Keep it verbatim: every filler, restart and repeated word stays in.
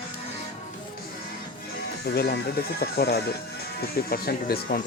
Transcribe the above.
Twelve హండ్రెడ్కి తక్కువ రాదు, fifty percent discount.